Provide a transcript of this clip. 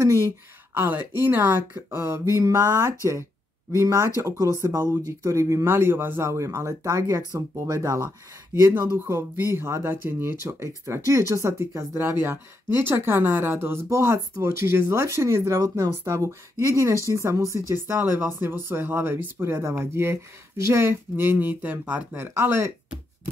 Ale inak vy máte okolo seba ľudí, ktorí by mali o vás záujem, ale tak, jak som povedala, jednoducho vy hľadáte niečo extra. Čiže čo sa týka zdravia, nečakaná radosť, bohatstvo, čiže zlepšenie zdravotného stavu. Jediné, s čím sa musíte stále vlastne vo svojej hlave vysporiadavať, je, že není ten partner. Ale